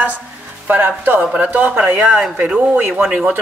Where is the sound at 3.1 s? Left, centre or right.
Right.